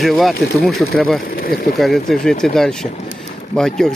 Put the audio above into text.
Вживати, тому що треба, як то кажете, жити далі. Багатьох.